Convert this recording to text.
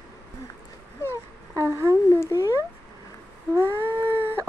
Alhamdulillah. Wah.